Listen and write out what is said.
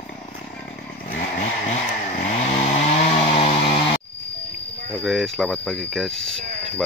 Oke, selamat pagi guys. Jumpa